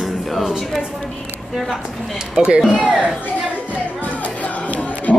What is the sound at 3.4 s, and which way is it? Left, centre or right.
Music, right.